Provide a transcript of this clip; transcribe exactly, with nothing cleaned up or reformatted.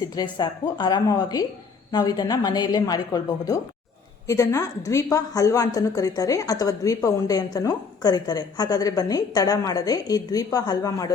ಇದ್ದರೆ ಸಾಕು, ಆರಾಮವಾಗಿ ನಾವು ಇದನ್ನು ಮನೆಯಲ್ಲೇ ಮಾಡಿಕೊಳ್ಬಹುದು. ಇದನ್ನು ದ್ವೀಪ ಹಲ್ವಾ ಅಂತಲೂ ಕರೀತಾರೆ ಅಥವಾ ದ್ವೀಪ ಉಂಡೆ ಅಂತಲೂ ಕರೀತಾರೆ. ಹಾಗಾದರೆ ಬನ್ನಿ, ತಡ ಮಾಡದೆ ಈ ದ್ವೀಪ ಹಲ್ವಾ ಮಾಡೋ.